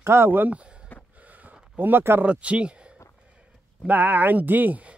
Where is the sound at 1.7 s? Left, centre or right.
Right.